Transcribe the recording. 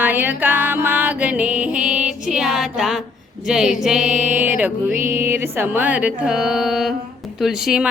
नायका मागणे हेची आता, जय जय रघुवीर समर्थ. तुलसी.